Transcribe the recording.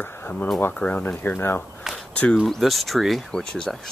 I'm going to walk around in here now to this tree, which is actually